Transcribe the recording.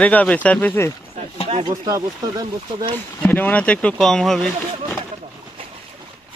কবে 4 পিসে? বস্তা বস্তা দেন, বস্তা দেন। এটা মনে হচ্ছে একটু কম হবে।